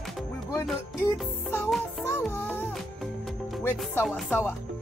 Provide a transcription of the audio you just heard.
We're going to eat Sawasawar. Wait, Sawasawar.